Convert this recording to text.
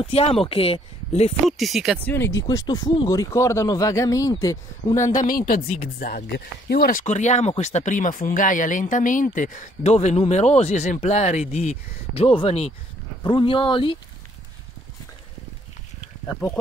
Notiamo che le fruttificazioni di questo fungo ricordano vagamente un andamento a zig-zag. E ora scorriamo questa prima fungaia lentamente, dove numerosi esemplari di giovani prugnoli a poco.